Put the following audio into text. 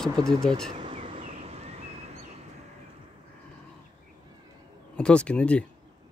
Подъедать. Матроскин, иди.